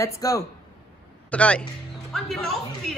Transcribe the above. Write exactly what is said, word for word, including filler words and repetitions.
Let's go. Drei. Und wir laufen wieder.